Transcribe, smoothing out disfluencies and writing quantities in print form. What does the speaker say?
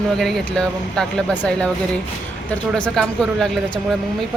वगैरे घेतलं, मग टाकलं बसायला वगैरे, तर थोडंसं काम करू लागलं. त्याच्यामुळे मग मी पण.